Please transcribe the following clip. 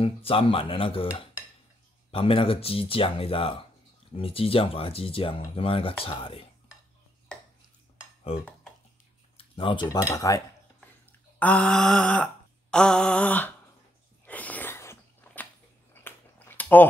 沾满了那个旁边那个鸡酱，你知道？毋是激酱法，鸡酱哦，这么那个擦咧。好，然后嘴巴打开，啊啊，哦。